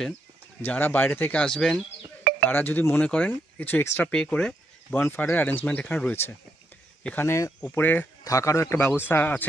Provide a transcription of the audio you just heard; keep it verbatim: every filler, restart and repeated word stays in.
যারা বাইরে থেকে আসবেন তারা যদি মনে করেন কিছু এক্সট্রা পে করে বনফায়ারের অ্যারেঞ্জমেন্ট এখানে রয়েছে। এখানে উপরে থাকারও একটা ব্যবস্থা আছে।